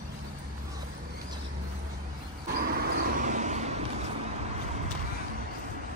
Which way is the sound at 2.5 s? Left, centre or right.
Right.